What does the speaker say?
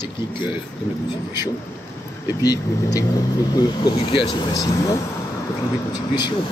Techniques comme la Constitution, et puis des techniques qu'on peut corriger assez facilement pour changer de Constitution.